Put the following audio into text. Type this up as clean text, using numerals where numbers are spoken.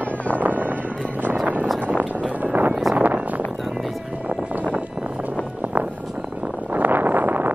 देख्नुहुन्छ पछाडि TikTok बनाउँदैछन्, photo तान्दैछन्।